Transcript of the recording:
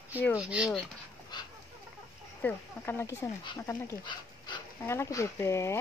Yuk, yuk. Tuh, makan lagi sana, makan lagi. Makan lagi, bebek.